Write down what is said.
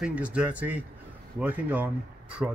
Fingers dirty, working on project.